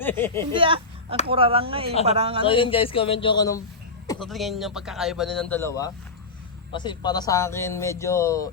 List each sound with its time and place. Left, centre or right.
0.0 s speech: centre
0.5 s speech: centre
2.5 s speech: centre